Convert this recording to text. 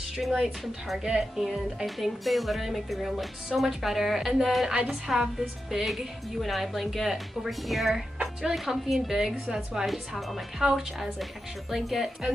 String lights from Target, and I think they literally make the room look so much better. And then I just have this big UNI blanket over here. It's really comfy and big, so that's why I just have it on my couch as like extra blanket. And